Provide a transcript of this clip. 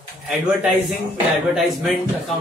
Advertising, advertisement account.